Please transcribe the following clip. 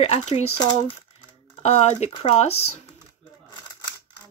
After you solve the cross.